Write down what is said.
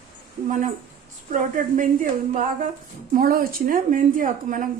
మనం స్ప్రౌటెడ్ మెంతి బాగా మొళ వచ్చిన మెంతి ఆకు మనం.